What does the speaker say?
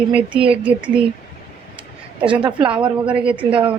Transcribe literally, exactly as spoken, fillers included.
मेथी एक घेतली, त्याच्यानंतर फ्लावर वगैरे घेतलं.